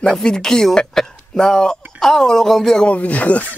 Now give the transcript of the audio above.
Na Fid Q na hao walokuambia kama Fid.